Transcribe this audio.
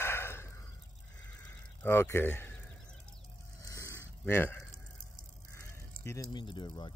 Okay. Man. He didn't mean to do it, Rocky.